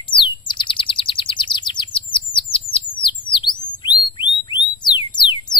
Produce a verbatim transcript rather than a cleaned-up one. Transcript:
(no speech)